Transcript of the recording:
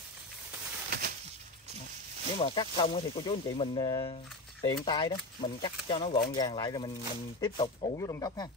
Nếu mà cắt xong thì cô chú anh chị mình tiện tay đó, mình cắt cho nó gọn gàng lại rồi mình tiếp tục ủ vô trong gốc ha.